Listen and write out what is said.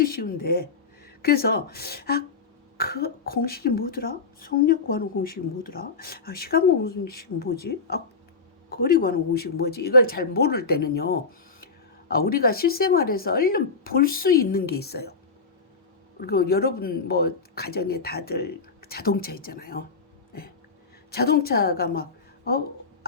쉬운데. 그래서 아, 그 공식이 뭐더라? 속력 구하는 공식이 뭐더라? 아, 시간 공식이 뭐지? 아, 거리 구하는 공식이 뭐지? 이걸 잘 모를 때는요. 아, 우리가 실생활에서 얼른 볼 수 있는 게 있어요. 그리고 여러분 뭐 가정에 다들 자동차 있잖아요. 예. 자동차가 막